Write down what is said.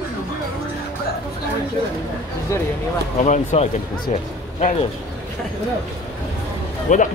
والله نسى، قال لك نسيت. معليش. ولا.